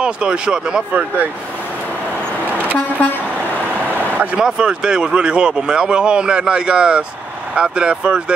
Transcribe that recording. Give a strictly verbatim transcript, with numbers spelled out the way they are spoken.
Long story short, man, my first day. Actually, my first day was really horrible, man. I went home that night, guys, after that first day.